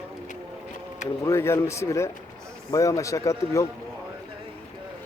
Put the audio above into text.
Yani buraya gelmesi bile bayağı meşakkatli bir yol.